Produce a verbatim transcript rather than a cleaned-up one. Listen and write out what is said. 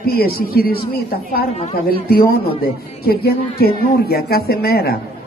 Οι χειρισμοί, τα φάρμακα βελτιώνονται και βγαίνουν καινούρια κάθε μέρα.